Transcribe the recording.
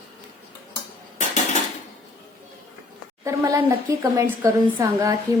तर मला नक्की कमेंट्स करून सांगा की.